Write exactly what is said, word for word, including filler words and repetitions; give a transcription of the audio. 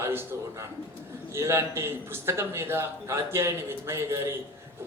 భావిస్తూ ఉన్నాను. ఇలాంటి పుస్తకం మీద కాత్యాయని విద్మయ్య గారి.